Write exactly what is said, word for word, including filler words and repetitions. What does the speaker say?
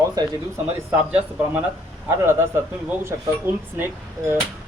पावसाळ्याच्या दिवसामध्ये साप जास्त प्रमाणात आढळत असतात. तुम्ही बघू शकता, उल्फ स्नेक.